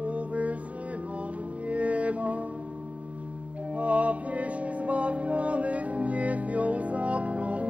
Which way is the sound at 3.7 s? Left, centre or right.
Right.